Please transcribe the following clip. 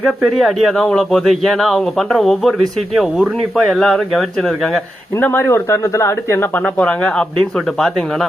மிகப்பெரிய அடியா தான் உள்ள போகுது. ஏன்னா அவங்க பண்ற ஒவ்வொரு விஷயத்தையும் உன்னிப்பா எல்லாரும் கவனிச்சுன்னு இருக்காங்க. இந்த மாதிரி ஒரு தருணத்துல அடுத்து என்ன பண்ண போறாங்க அப்படின்னு சொல்லிட்டு பாத்தீங்கன்னா,